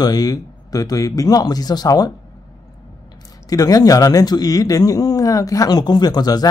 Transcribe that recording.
Tuổi Bính Ngọ 1966 ấy thì được nhắc nhở là nên chú ý đến những cái hạng mục công việc còn dở dang.